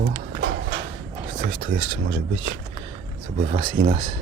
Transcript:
Czy coś tu jeszcze może być, co by was i nas.